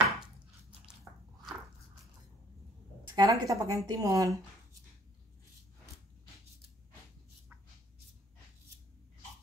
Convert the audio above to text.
Sekarang kita pakai timun.